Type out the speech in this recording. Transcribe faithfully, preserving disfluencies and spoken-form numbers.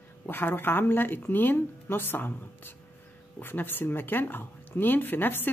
وهروح عاملة اتنين نص عمود، وفي نفس المكان اهو اتنين في نفس.